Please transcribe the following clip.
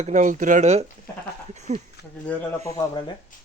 నవ్వుతున్నాడు.